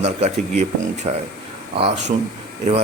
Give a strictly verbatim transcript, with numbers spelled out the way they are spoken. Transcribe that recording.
কাছে গিয়ে পৌঁছায়। আসুন এবার।